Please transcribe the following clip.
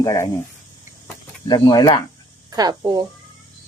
ก็ได้นี่หลักหน่วยล่าง ค่ะปู